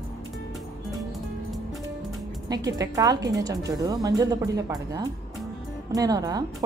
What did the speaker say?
ನೆಕ್ಕಿತ್ತೆ ಕಾಲು ಕಿಂಜ ಚಮಚೋಡು ಮಂಜಲ್ದ ಪೊಡಿಲ ಪಾಡ್ಗ. ಉನೇನೋರ.